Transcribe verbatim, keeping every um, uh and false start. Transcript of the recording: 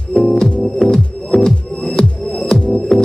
(no speech)